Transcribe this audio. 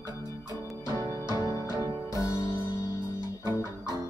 (no speech)